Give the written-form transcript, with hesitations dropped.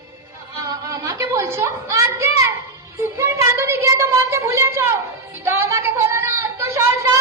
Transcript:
আমাকে বলছো? আজকে দুঃখের কাঁদুনি গিয়ে তো মনকে ভুলেছ, কিন্তু আমাকে বলো না, অত সহজ।